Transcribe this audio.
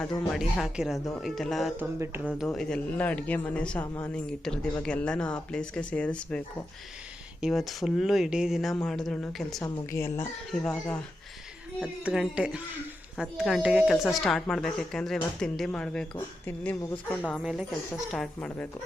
ಅದು ಮಡಿ ಹಾಕಿರೋದು, ಇದೆಲ್ಲ ತುಂಬಿಟ್ಟಿರೋದು, ಇದೆಲ್ಲ ಅಡುಗೆ ಮನೆ ಸಾಮಾನು ಹಿಂಗೆ ಇಟ್ಟಿರೋದು. ಇವಾಗೆಲ್ಲನೂ ಆ ಪ್ಲೇಸ್ಗೆ ಸೇರಿಸ್ಬೇಕು. ಇವತ್ತು ಫುಲ್ಲು ಇಡೀ ದಿನ ಮಾಡಿದ್ರೂ ಕೆಲಸ ಮುಗಿಯಲ್ಲ. ಇವಾಗ 10 ಗಂಟೆ, 10 ಗಂಟೆಗೆ ಕೆಲಸ ಸ್ಟಾರ್ಟ್ ಮಾಡಬೇಕು. ಯಾಕೆಂದರೆ ಇವಾಗ ತಿಂಡಿ ಮಾಡಬೇಕು. ತಿಂಡಿ ಮುಗಿಸ್ಕೊಂಡು ಆಮೇಲೆ ಕೆಲಸ ಸ್ಟಾರ್ಟ್ ಮಾಡಬೇಕು.